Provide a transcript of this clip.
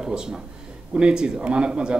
कोषमा कुनै चिज अमानतमा जान।